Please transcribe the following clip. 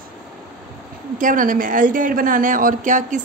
क्या बनाना है, एल्डिहाइड बनाना है, और क्या किस।